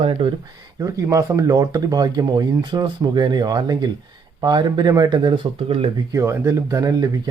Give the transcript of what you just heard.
വരും. ഇവർക്ക് ഈ മാസം ലോട്ടറി ഭാഗ്യമോ ഇൻഷുറൻസ് മുഖേനയോ അല്ലെങ്കിൽ പാരമ്പര്യമായിട്ട് എന്തെങ്കിലും സ്വത്തുക്കൾ ലഭിക്കുകയോ എന്തെങ്കിലും ധനം.